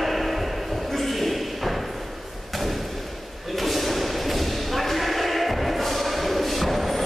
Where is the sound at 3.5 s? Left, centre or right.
Centre.